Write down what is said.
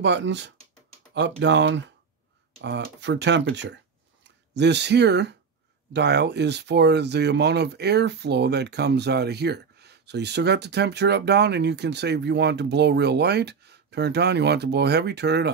Buttons, up, down, for temperature. This here dial is for the amount of airflow that comes out of here. So you still got the temperature up, down, and you can say if you want to blow real light, turn it down. You want to blow heavy, turn it up.